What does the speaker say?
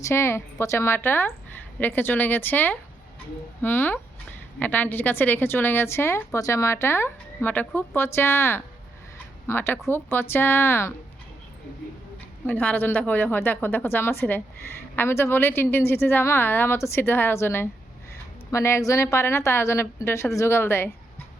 পচা মাটা রেখে চলে গেছে। একটা আন্টির কাছে রেখে চলে গেছে পচা মাটা। মাটা খুব পচা, মাটা খুব পচা। ওই আরেকজন দেখো, দেখো দেখো দেখো জামা ছিঁড়ে। আমি তো বলি টিন টিন ছিঁড়তে জামা, আমার তো ছিঁড়তে হয় একজনে, মানে একজনে পারে না, তার একজনের সাথে জোগাল দেয়।